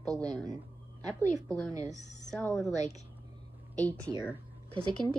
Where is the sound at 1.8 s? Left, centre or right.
Left.